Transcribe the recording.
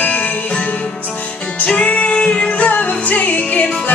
And dreams of taking flight.